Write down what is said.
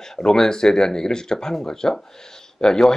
로맨스에 대한 얘기를 직접 하는 거죠.